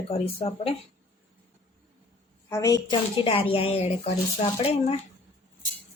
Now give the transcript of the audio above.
કરીશું આપણે. હવે 1 ચમચી ડારિયા એડ કરીશું આપણે એમાં.